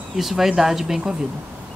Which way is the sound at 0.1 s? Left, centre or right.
Centre.